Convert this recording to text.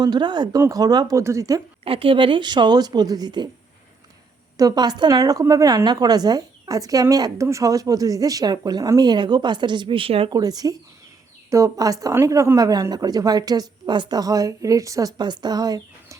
বন্ধুরা, একদম ঘরোয়া পদ্ধতিতে, একেবারে সহজ পদ্ধতিতে। তো পাস্তা নানা রকমভাবে রান্না করা যায়। আজকে আমি একদম সহজ পদ্ধতিতে শেয়ার করলাম। আমি এর আগেও pasta recipe share করেছি। তো পাস্তা অনেক রকমভাবে রান্না করা যায়। White sauce pasta হয়, red sauce pasta হয়।